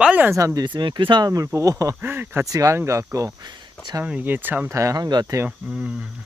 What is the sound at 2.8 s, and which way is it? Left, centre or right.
Speech, right.